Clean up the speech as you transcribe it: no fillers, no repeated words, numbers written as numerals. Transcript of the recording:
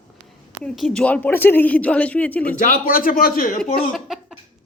কি জল পড়েছে নাকি? জলে শুয়েছিলিস? যা পড়েছে পড়েছে, পড়ুক।